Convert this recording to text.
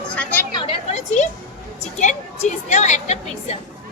সাথে একটা অর্ডার করেছি চিকেন চিজ দেওয়া একটা পিৎজা।